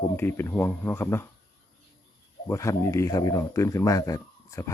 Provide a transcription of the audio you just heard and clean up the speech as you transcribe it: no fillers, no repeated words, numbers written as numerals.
ผมที่เป็นห่วงเนาะครับเนาะ บ่ทันอีหลีครับพี่น้องตื่นขึ้นมาก็สภาพ